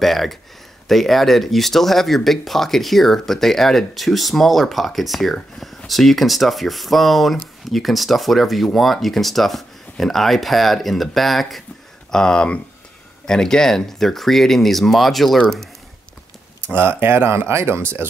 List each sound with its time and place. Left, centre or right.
0.0 s speech: centre
16.7 s speech: right